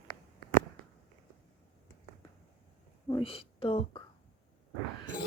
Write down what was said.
Ось так.